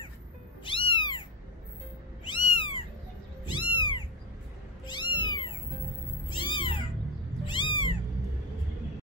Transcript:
(no speech)